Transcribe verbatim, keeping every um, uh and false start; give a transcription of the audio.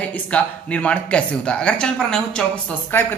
इसका निर्माण कैसे होता है। अगर चैनल पर नए हो चैनल को सब्सक्राइब।